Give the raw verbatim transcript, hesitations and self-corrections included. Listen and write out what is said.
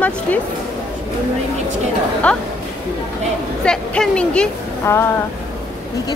Much this? 어? 세, ten ringgit? 아, 이게.